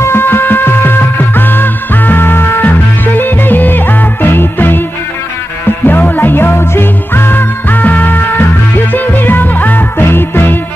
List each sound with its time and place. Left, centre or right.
0.0 s music: left
5.9 s music: left